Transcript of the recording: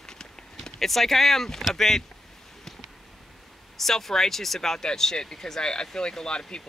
It's like I am a bit self-righteous about that shit because I feel like a lot of people